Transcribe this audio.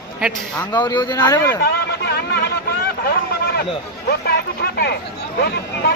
हट. अंगावर येऊ दे ना. आले बरं.